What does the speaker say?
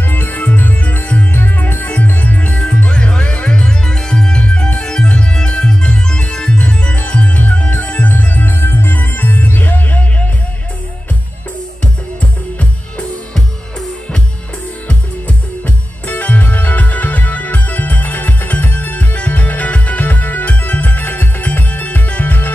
(no speech)